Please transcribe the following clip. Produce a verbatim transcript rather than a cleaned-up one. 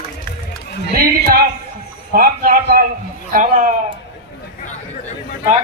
దీనికి సార్ చాలా చాలా.